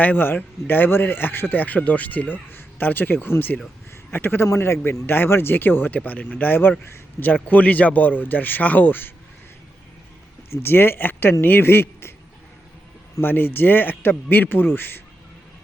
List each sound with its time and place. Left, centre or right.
0.0 s speech: left
10.5 s speech: left
13.2 s speech: left